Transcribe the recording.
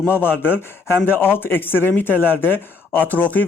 Vardır hem de alt ekstremitelerde atrofi.